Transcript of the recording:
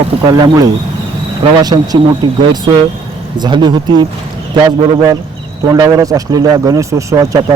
पुकारल्यामुळे प्रवाशांची मोठी गैरसोय झाली होती. त्याचबरोबर तोंडावरच असलेल्या गणेशोत्सवाच्या.